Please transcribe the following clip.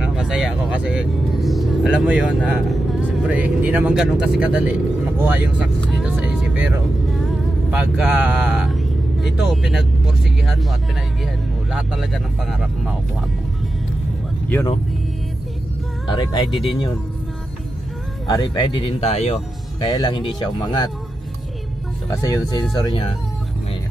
Masaya ako kasi alam mo yon na siyempre hindi naman ganun kasi kadali makuha yung success dito sa AC, pero pag ito pinagpursigihan mo at pinaigihan mo, lahat talaga ng pangarap mo makukuha mo. Yun, oh. RFID din yun. RFID din tayo. Kaya lang hindi siya umangat. So, kasi yung sensor niya may